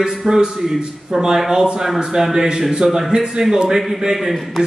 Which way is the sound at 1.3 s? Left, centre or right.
Centre.